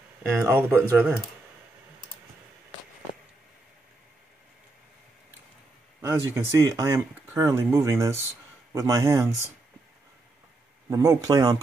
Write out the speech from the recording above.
And all the buttons are there. As you can see, I am currently moving this with my hands. Remote play on.